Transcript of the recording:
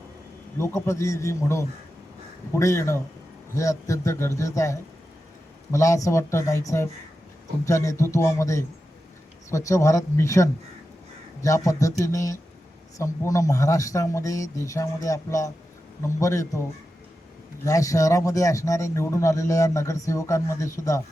लोकप्रतिनिधी म्हणून पुढे येणं हे अत्यंत गरजेचं आहे. मला असं वाटतं नाईक साहेब, तुमच्या नेतृत्वामध्ये स्वच्छ भारत मिशन ज्या पद्धतीने संपूर्ण महाराष्ट्रामध्ये, देशामध्ये आपला नंबर येतो, या शहरामध्ये असणारे निवडून आलेल्या या नगरसेवकांमध्ये सुद्धा.